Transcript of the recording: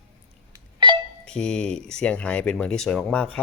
ที่เซี่ยงไฮ้เป็นเมืองที่สวยมากๆครับ